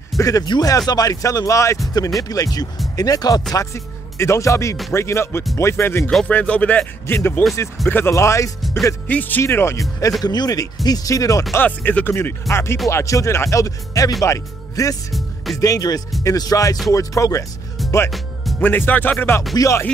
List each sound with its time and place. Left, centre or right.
0.2 s speech: left
2.2 s speech: left
3.5 s speech: left
6.2 s speech: centre
7.2 s speech: left
9.0 s speech: left
9.8 s speech: left
10.2 s speech: left
11.5 s speech: left
15.1 s music: centre
15.6 s speech: left
18.1 s music: centre
18.6 s speech: left
19.5 s speech: left